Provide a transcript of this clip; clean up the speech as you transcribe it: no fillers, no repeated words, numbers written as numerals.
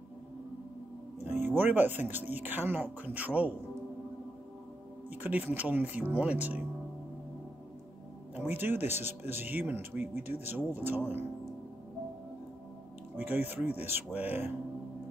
You worry about things that you cannot control. You couldn't even control them if you wanted to. And we do this as humans, we do this all the time. We go through this where